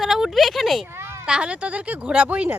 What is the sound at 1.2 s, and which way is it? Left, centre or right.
Speech, centre.